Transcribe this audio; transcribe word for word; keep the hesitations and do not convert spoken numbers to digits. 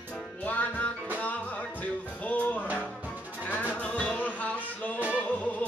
One o'clock till four, and Lord, how slow.